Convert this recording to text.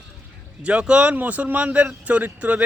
যখন মুসলমানদের চরিত্র।